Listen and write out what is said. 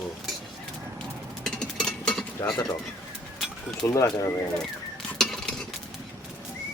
যা টক, খুব সুন্দর আচার হবে।